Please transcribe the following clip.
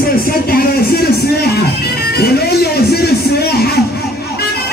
يصب على وزير السياحة ونقول له وزير السياحة.